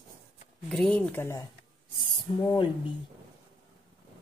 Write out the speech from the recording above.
Green color, small b.